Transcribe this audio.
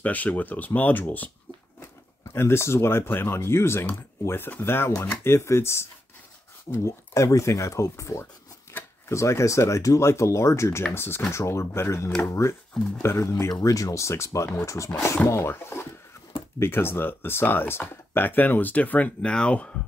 Especially with those modules. And this is what I plan on using with that one if it's everything I've hoped for. Because like I said, I do like the larger Genesis controller better than the original 6-button, which was much smaller because of the size. Back then it was different. Now,